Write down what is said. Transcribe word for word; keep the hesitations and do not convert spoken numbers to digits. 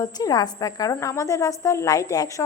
হচ্ছে রাস্তা, কারণ আমাদের রাস্তার লাইট এক।